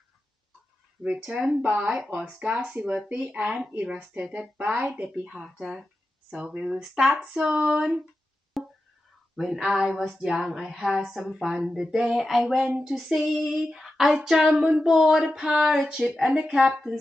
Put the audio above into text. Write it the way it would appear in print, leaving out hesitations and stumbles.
Written by Oscar Seaworthy and illustrated by Debbie Harter. So we will start soon. When I was young, I had some fun the day I went to sea. I jumped on board a pirate ship and the captain